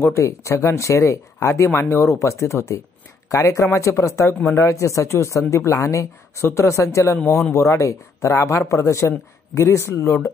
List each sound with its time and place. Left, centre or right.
0.0 s speech: left